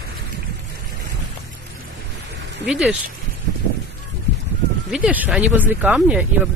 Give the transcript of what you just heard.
Видишь? Видишь, они возле камня и